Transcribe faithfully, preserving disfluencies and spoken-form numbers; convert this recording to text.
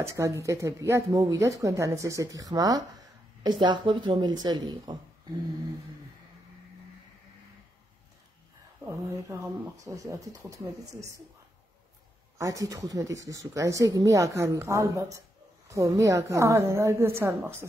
გაგიკეთებიათ, მოვიდა თქვენთანაც ესეთი ხმა, ეს დაახლოებით რომელი წელი იყო? აი, რა მახსოვს, ათი თხუთმეტი წლის უკან. ათი თხუთმეტი წლის უკან. ესე იგი მე აქ არ ვიყავი. ალბათ. ხო, მე აქ არ ვიყავი. არა, ეგეც არ მახსოვს.